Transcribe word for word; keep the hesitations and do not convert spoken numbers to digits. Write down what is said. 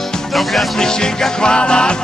Do gwiazdy sięga chwała.